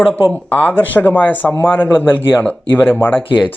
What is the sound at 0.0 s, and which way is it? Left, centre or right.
Speech, left.